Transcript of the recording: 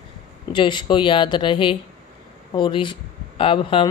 जो इसको याद रहे। और अब हम।